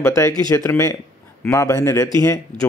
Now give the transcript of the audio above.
बताया कि क्षेत्र में मां बहनें रहती हैं जो।